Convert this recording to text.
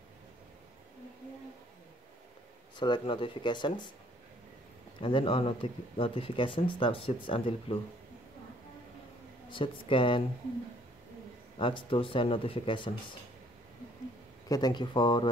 Select notifications and then on notifications, tap switch until blue. Switch can ask to send notifications. Okay, thank you for